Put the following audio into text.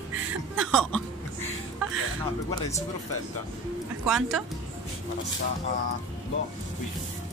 No. No, guarda, è super offerta. A quanto? Guarda, sta a boh, qui.